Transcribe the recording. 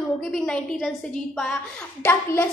होके भी 90 रन से जीत पाया। डकलेस।